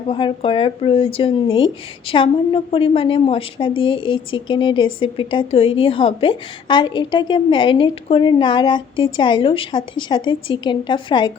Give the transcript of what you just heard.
ব্যবহার করার প্রয়োজন নেই। সামান্য পরিমাণে মশলা দিয়ে এই চিকেনের রেসিপিটা তৈরি হবে। আর এটাকে ম্যারিনেট করে না রাখতে চাইলেও সাথে সাথে চিকেনটা ফ্রাই।